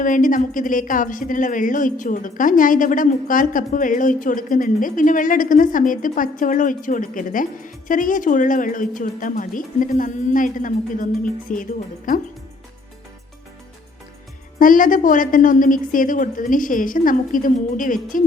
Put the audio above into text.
വേണ്ടി നമുക്കിതിലേക്ക് ആവശ്യത്തിനുള്ള വെള്ളം ഒഴിച്ചു കൊടുക്കാം. ഞാൻ ഇതിവിടെ 3/4 കപ്പ് വെള്ളം ഒഴിച്ചു കൊടുക്കുന്നുണ്ട്. പിന്നെ വെള്ളം എടുക്കുന്ന സമയത്ത് പച്ചവെള്ളം ഒഴിച്ചു കൊടുക്കരുത്, ചെറിയ ചൂടുള്ള വെള്ളം ഒഴിച്ചു കൊടുത്താൽ മതി. എന്നിട്ട് നന്നായിട്ട് നമുക്കിതൊന്ന് മിക്സ് ചെയ്ത് കൊടുക്കാം. നല്ലതുപോലെ തന്നെ ഒന്ന് മിക്സ് ചെയ്ത് കൊടുത്തതിന് ശേഷം നമുക്കിത് മൂടി വെച്ച്